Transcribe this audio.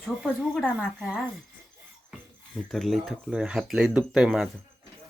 झोपच उघडा ना काय आज. मी तर लई थकलोय, हात लई दुखतंय माझं.